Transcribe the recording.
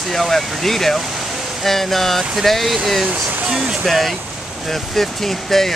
CO at Perdido. And today is Tuesday, the 15th day